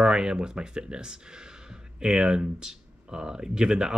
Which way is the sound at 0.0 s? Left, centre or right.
Centre.